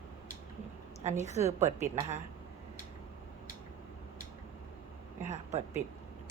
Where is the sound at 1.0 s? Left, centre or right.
Right.